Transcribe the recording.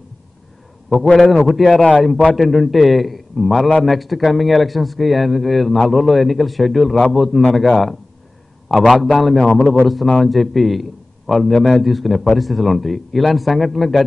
ఒకవేళ ఏదైనా ఒకటి అరా ఇంపార్టెంట్ ఉంటే మరలా నెక్స్ట్ కమింగ్ ఎలక్షన్స్కి 4 రోజుల్లో ఎన్నికల షెడ్యూల్ రాబోతుందనగా ఆ వాగ్దానాలు మేము అమలు పరుస్తున్నామని చెప్పి వాళ్ళు నిర్ణయాలు తీసుకునే పరిస్థితులు ఉంటాయి. ఇలాంటి సంఘటనలు.